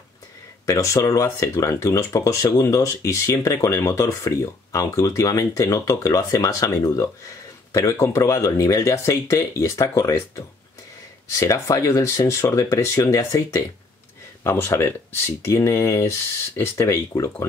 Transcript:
Pero solo lo hace durante unos pocos segundos y siempre con el motor frío, aunque últimamente noto que lo hace más a menudo. Pero he comprobado el nivel de aceite y está correcto. ¿Será fallo del sensor de presión de aceite? Vamos a ver, si tienes este vehículo con